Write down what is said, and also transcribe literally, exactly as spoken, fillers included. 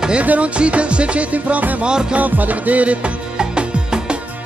E nderon qitën Shefqetin pra me marka, faleminderit.